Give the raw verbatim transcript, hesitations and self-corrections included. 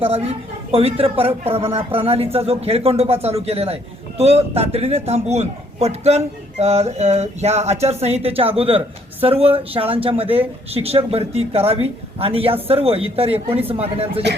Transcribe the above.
करावी. पवित्र पर प्रणा- प्रणालीचा जो खेळखंडोबा चालू केलेला आहे तो तातडीने थांबवून पटकन अ, अ, ह्या आचारसंहितेच्या अगोदर सर्व शाळांच्या मध्ये शिक्षक भरती करावी आणि या सर्व इतर एकोणीस मागण्यांचं जे.